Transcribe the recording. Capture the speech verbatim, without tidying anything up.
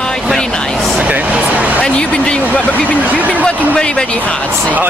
Very nice. Okay. And you've been doing, but we've been, you've been working very, very hard. See. Oh,